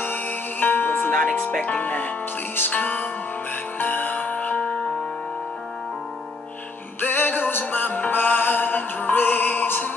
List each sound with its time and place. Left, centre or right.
0.0 s music: left
1.1 s music: centre
1.8 s speech: left
3.7 s music: left
7.0 s music: left